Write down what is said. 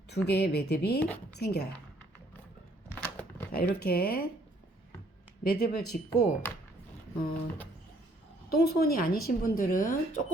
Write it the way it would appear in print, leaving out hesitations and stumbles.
두 개의 매듭이 생겨요. 자, 이렇게 매듭을 짓고 똥손이 아니신 분들은 조금